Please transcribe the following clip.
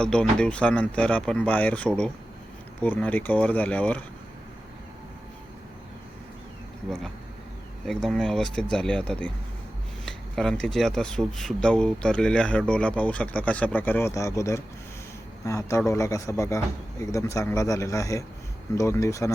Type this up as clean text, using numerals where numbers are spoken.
2 दिवसानंतर आपण बाहेर सोडू पूर्ण रिकवर झाल्यावर. बघा, एकदम व्यवस्थित झाली आता ती, कारण तिची आता सूजसुद्धा उतरलेली आहे. डोला पाहू शकता कशा प्रकारे होता अगोदर, आता डोला कसा बघा, एकदम चांगला झालेला आहे. 2 दिवसानंतर.